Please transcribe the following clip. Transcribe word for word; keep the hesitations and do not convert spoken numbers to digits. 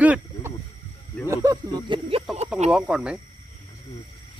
เดี๋ยวหลุดเดี๋ยวหลุด ต้องต้องล้วงก่อนไหม